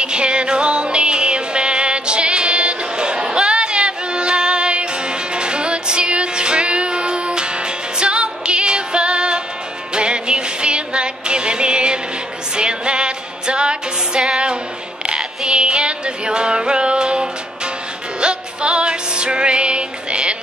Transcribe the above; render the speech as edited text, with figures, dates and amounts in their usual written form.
Can only imagine whatever life puts you through. Don't give up when you feel like giving in, 'cause in that darkest hour, at the end of your rope, look for strength and